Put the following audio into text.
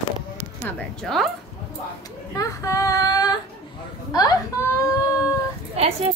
हाँ बैठ जाओ। ऐसे।